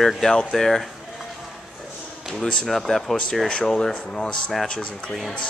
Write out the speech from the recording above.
Rear delt there. Loosening up that posterior shoulder from all the snatches and cleans.